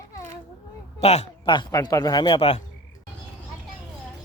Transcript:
ไปไปปั่นปั่นไปหาแม่ไป